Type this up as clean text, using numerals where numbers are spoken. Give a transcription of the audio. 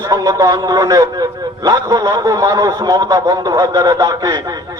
সংগত আন্দোলনের লাখো লাখো মানুষ মমতা বন্দ্যোপাধ্যায়ের ডাকে।